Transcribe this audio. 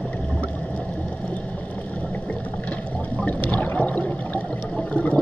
(no speech)